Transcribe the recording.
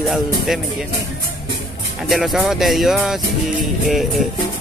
Cuidado de usted, ¿me entiende? Ante los ojos de Dios y